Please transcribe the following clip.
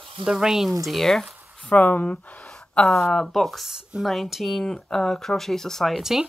The reindeer from box 19 Crochet Sewciety.